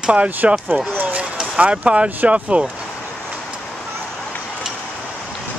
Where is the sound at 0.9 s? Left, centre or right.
Right.